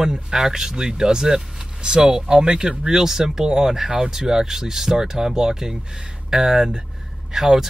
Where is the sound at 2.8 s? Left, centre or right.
Centre.